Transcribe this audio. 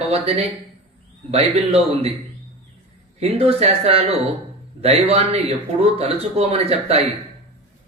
చెప్పవద్దని బైబిల్లో ఉంది. హిందూ శాస్త్రాలు దైవాన్ని ఎప్పుడూ తలుచుకోమని చెప్తాయి.